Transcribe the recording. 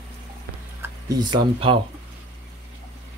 第三泡。